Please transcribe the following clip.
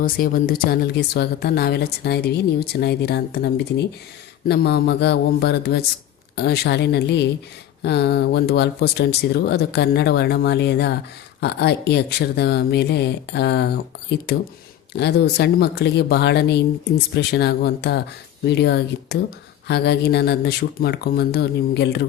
ದೋಸೆ ಒಂದು ಚಾನಲ್ಗೆ ಸ್ವಾಗತ. ನಾವೆಲ್ಲ ಚೆನ್ನಾಗಿದ್ದೀವಿ, ನೀವು ಚೆನ್ನಾಗಿದ್ದೀರಾ ಅಂತ ನಂಬಿದ್ದೀನಿ. ನಮ್ಮ ಮಗ ಓಂ ಭಾರದ್ವಾಜ್ ಶಾಲೆಯಲ್ಲಿ ಒಂದು ವಾಲ್ ಪೋಸ್ಟ್ ಅಂಟಿಸಿದ್ರು. ಅದು ಕನ್ನಡ ವರ್ಣಮಾಲೆಯದ ಅ, ಆ, ಇ ಅಕ್ಷರದ ಮೇಲೆ ಇತ್ತು. ಅದು ಸಣ್ಣ ಮಕ್ಕಳಿಗೆ ಬಹಳನೇ ಇನ್ಸ್ಪಿರೇಷನ್ ಆಗುವಂಥ ವಿಡಿಯೋ ಆಗಿತ್ತು. ಹಾಗಾಗಿ ನಾನು ಅದನ್ನ ಶೂಟ್ ಮಾಡ್ಕೊಂಬಂದು ನಿಮಗೆಲ್ರಿಗೂ.